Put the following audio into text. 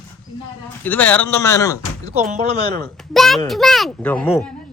ഇത് വേറെന്തോ മാനാണ്. ഇത് കൊമ്പുള്ള മാനാണ്. ബാറ്റ്മാൻ. എന്റെ അമ്മോ.